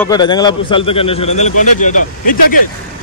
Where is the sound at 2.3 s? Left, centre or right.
Left.